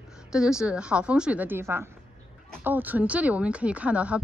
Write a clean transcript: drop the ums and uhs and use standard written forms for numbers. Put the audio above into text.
这就是好风水的地方。哦，从这里我们可以看到它。